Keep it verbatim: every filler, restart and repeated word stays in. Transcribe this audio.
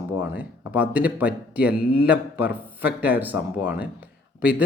സംഭവമാണ്. അപ്പോൾ അതിന് പറ്റിയ എല്ലാം പെർഫെക്റ്റായ ഒരു സംഭവമാണ്. അപ്പോൾ ഇത്.